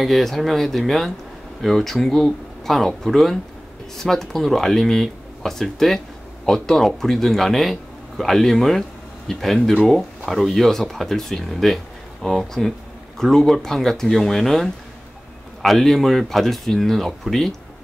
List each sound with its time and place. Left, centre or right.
0.0 s speech: centre